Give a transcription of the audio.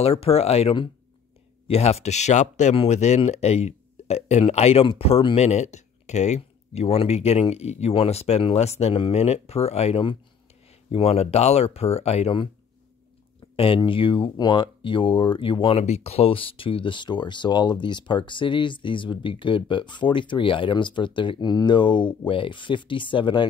Per item. You have to shop them within an item per minute, okay? You want to spend less than a minute per item. You want $1 per item, and you want to be close to the store. So all of these Park Cities, these would be good, but 43 items for 30, no way. 57 items.